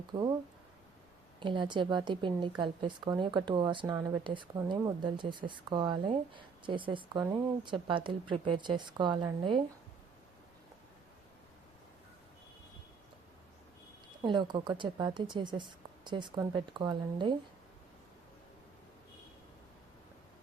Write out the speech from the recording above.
ఇలా చపాతీ పిండి కలిపేసుకొని ఒక 2 అవర్స్ నానబెట్టేసుకొని ముద్దలు చేసేసుకోవాలి. చేసేసుకొని చపాతీలు ప్రిపేర్ చేసుకోవాలండి. ఇలా ఒక్కొక్క చపాతీ చేసుకొని పెట్టుకోవాలండి.